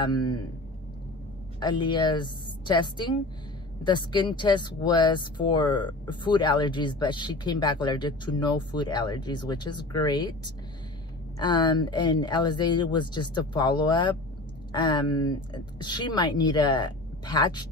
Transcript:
Aaliyah's testing. The skin test was for food allergies, but she came back allergic to no food allergies, which is great. And Alizay was just a follow-up. She might need a patch